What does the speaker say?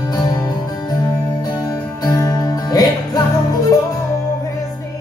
And the clock on the wall has been.